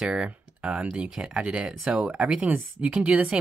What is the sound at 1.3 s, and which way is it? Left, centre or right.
Speech, right.